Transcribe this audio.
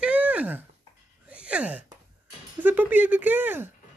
Yeah. Yeah. Is a puppy a good girl?